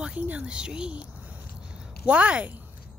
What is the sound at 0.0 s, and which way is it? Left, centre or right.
Speech, right.